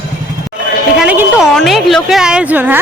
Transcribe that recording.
এখানে কিন্তু অনেক লোকের আয়োজন। হ্যাঁ।